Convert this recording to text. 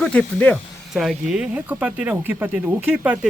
테이프인데요. 자, 여기 해커 배터리랑 OK 배터리.